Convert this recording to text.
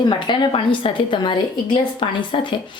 માટલાના પાણી સાથે તમારે એક ગ્લાસ પાણી સાથે.